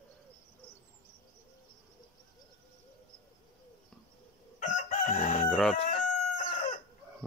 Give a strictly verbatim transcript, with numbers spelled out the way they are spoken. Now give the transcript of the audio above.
Виноград.